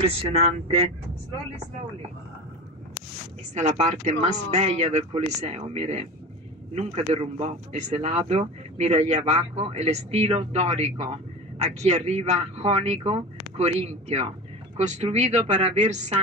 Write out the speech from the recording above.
Impresionante. Slowly, slowly. Esta es la parte más bella del Coliseo, mire. Nunca derrumbó ese lado. Mira ahí abajo el estilo dórico. Aquí arriba jónico, corintio. Construido para ver.